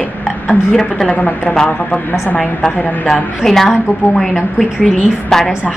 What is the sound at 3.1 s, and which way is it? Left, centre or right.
A woman's voice, centre.